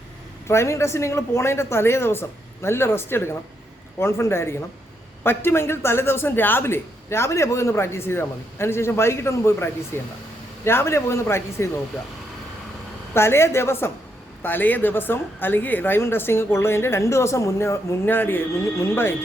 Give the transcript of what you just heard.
Driving test നിങ്ങൾ പോണതിന്റെ തലേ ദിവസം നല്ല റെസ്റ്റ് എടുക്കണം, കോൺഫിഡൻ്റ് ആയിരിക്കണം. പറ്റുമെങ്കിൽ തലേ ദിവസം രാവിലെ രാവിലെ പോയി ഒന്ന് പ്രാക്ടീസ് ചെയ്താൽ മതി. അതിനുശേഷം വൈകിട്ടൊന്നും പോയി പ്രാക്ടീസ് ചെയ്യണ്ട. രാവിലെ പോയി ഒന്ന് പ്രാക്ടീസ് ചെയ്ത് നോക്കുക. തലേ ദിവസം അല്ലെങ്കിൽ ഡ്രൈവിംഗ് ടെസ്റ്റിംഗ് കൊള്ളുന്നതിന്റെ 2 ദിവസം മുൻപായിട്ട്.